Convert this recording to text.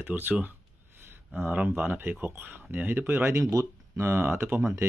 Tur chu ram vana pheikhawk nia hei te pawh hi riding boot ah te pawh hman theih.